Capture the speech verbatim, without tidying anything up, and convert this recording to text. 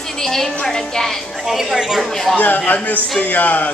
The A part again. A part again, yeah. Yeah, I missed the uh,